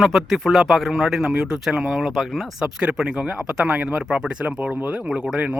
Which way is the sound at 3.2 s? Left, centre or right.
Right.